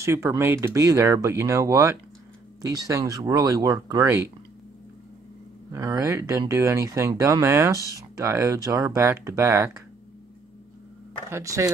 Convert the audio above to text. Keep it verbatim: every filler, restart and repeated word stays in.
Super made to be there, but you know what? These things really work great. Alright, didn't do anything dumbass. Diodes are back to back. I'd say